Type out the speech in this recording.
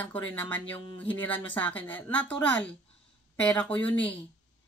Ko rin naman yung hiniram mo sa akin. Natural. Pera ko yun eh.